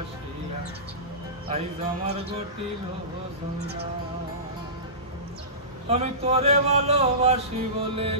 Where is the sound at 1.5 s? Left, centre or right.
Centre.